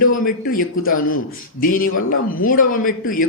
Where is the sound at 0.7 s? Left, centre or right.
Left.